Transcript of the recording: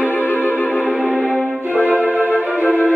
(no speech)